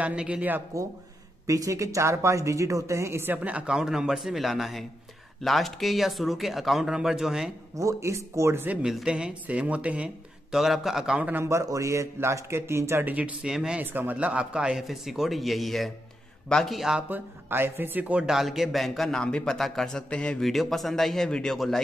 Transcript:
जानने के लिए आपको पीछे के 4-5 डिजिट होते हैं, इसे अपने अकाउंट नंबर से मिलाना है। लास्ट के या शुरू के अकाउंट नंबर जो हैं वो इस कोड से मिलते हैं, सेम होते हैं। तो अगर आपका अकाउंट नंबर और ये लास्ट के 3-4 डिजिट सेम है, इसका मतलब आपका IFSC code यही है। बाकी आप IFSC code डाल के बैंक का नाम भी पता कर सकते हैं। वीडियो पसंद आई है, वीडियो को लाइक।